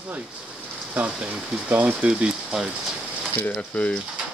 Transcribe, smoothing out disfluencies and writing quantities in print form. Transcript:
Like something. He's going through these parts. Yeah, I feel you.